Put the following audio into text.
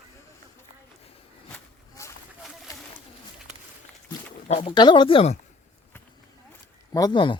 കല വളർത്തിയാണോ? വളർത്തുന്നതാണോ?